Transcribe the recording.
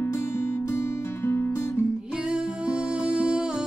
You.